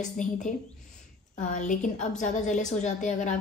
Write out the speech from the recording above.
नहीं थे, लेकिन अब ज़्यादा जेलस हो जाते हैं अगर आप।